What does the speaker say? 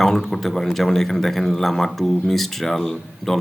Download করতে পারেন। যেমন এখানে দেখেন লামা 2, মিস্ট্রাল,